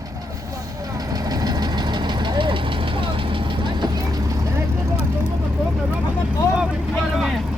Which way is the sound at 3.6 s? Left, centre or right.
Right.